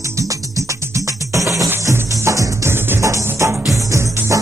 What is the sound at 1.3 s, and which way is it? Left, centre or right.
Music, right.